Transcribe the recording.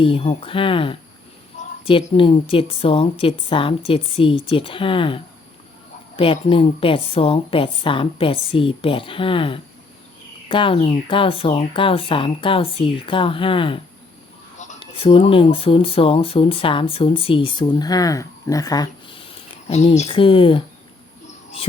4 6 5 71 72 73 74 75 81 82 83 84 85 91 92 93 94 95 01 02 03 04 05 นะคะ อันนี้คือ